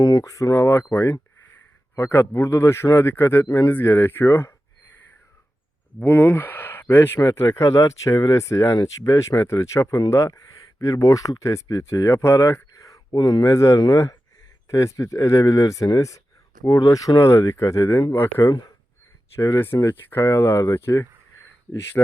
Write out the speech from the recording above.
Kusuruna bakmayın. Fakat burada da şuna dikkat etmeniz gerekiyor. Bunun 5 metre kadar çevresi, yani 5 metre çapında bir boşluk tespiti yaparak bunun mezarını tespit edebilirsiniz. Burada şuna da dikkat edin. Bakın çevresindeki kayalardaki işlem.